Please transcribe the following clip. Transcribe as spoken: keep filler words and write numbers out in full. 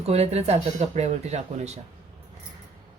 सुकवल्या तरी चालतात कपड्यावरती टाकून अशा.